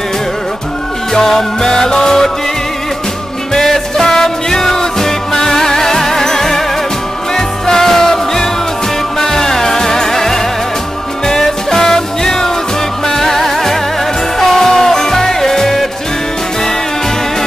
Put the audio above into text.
Your melody, Mr. Music Man, Mr. Music Man, Mr. Music Man, oh, play it to me.